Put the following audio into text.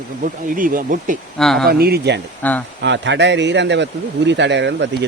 ಇಡೀ ಬೊಟ್ಟಿ. ಅಪ್ಪ ನೀರಿಜ್ಜಾಂಡ್. ಆ ತಡೆಯರು ಈರಂದೆ ಬರ್ತದೆ, ಊರಿ ತಡೆಯರ ಬತ್ತಿ.